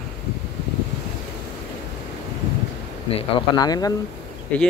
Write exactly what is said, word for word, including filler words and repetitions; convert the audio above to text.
Nih, kalau kena angin kan ini.